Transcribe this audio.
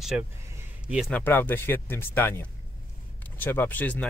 Jest naprawdę w świetnym stanie. Trzeba przyznać.